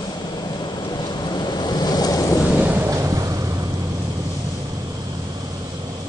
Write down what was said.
(no speech)